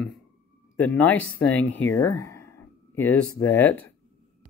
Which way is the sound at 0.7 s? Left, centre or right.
Centre.